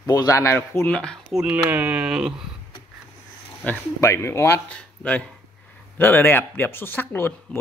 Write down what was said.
Bộ dàn này là full 70W đây, rất là đẹp, đẹp xuất sắc luôn.